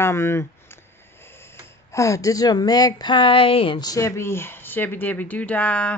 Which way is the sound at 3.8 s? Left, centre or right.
Left.